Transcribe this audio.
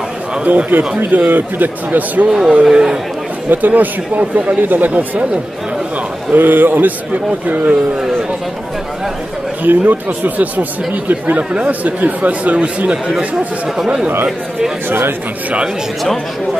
Donc plus d'activation. Maintenant, je suis pas encore allé dans la grande salle, en espérant qu'il y ait une autre association civique qui ait pris la place et qui fasse aussi une activation, ce serait pas mal. Ouais. Parce que là, quand je suis arrivé, j'ai dit tiens,